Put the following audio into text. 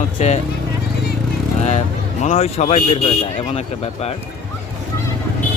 হচ্ছে মনে হয় সবাই বের হয়ে যায়, এমন একটা ব্যাপার।